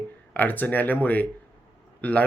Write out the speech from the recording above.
अडचणी आल्यामुळे लाईव्ह.